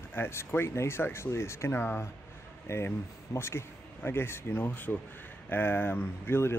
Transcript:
It's quite nice actually. It's kind of musky, I guess, you know, so really, really